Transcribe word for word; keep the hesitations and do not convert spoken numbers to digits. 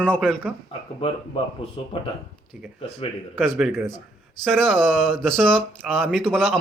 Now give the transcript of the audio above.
नाव कळेल का? अकबर बापूसो पठाण. ठीक आहे. कसबे डिग्रज. कसबे डिग्रज. सर, अ, जसं आम्ही तुम्हाला.